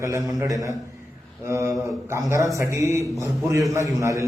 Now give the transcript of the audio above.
कल्याण मंडळ आहे ना, कामगारांसाठी भरपूर योजना घेऊन आलेले.